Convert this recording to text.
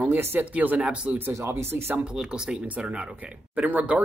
Only a Sith deals in absolutes. There's obviously some political statements that are not okay. But in regards